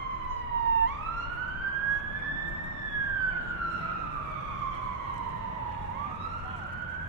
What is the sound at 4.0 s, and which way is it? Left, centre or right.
Emergency vehicle, right.